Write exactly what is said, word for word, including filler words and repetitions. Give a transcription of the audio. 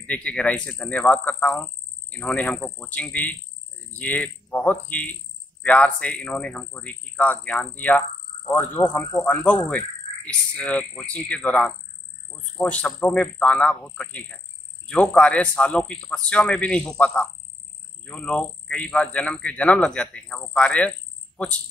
हृदय की गहराई से धन्यवाद करता हूँ। इन्होंने हमको कोचिंग दी, ये बहुत ही प्यार से इन्होंने हमको रेकी का ज्ञान दिया और जो हमको अनुभव हुए इस कोचिंग के दौरान उसको शब्दों में बताना बहुत कठिन है। जो कार्य सालों की तपस्या में भी नहीं हो पाता, जो लोग कई बार जन्म के जन्म लग जाते हैं, वो कार्य कुछ।